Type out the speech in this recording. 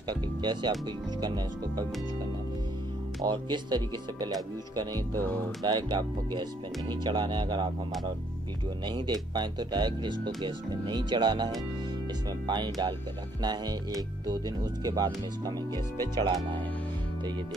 का कि कैसे आपको यूज करना है, इसको कब यूज करना है और किस तरीके से पहले आप यूज करें। तो डायरेक्ट आपको गैस पे नहीं चढ़ाना है। अगर आप हमारा वीडियो नहीं देख पाएँ तो डायरेक्ट इसको गैस पे नहीं चढ़ाना है, इसमें पानी डाल के रखना है 1-2 दिन, उसके बाद में इसको हमें गैस पे चढ़ाना है। तो ये।